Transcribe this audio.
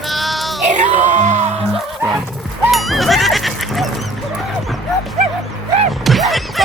Run.